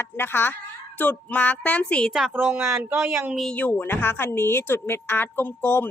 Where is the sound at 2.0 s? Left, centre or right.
Centre.